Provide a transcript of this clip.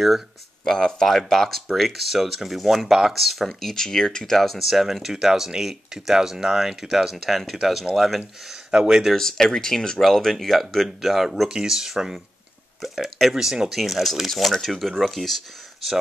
5-box break. So it's going to be one box from each year, 2007, 2008, 2009, 2010, 2011. That way every team is relevant. You got good rookies from every single team has at least one or two good rookies. So.